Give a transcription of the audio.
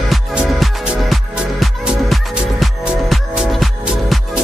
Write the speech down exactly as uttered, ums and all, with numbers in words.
(no speech)